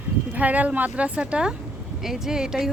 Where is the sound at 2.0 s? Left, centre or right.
Centre.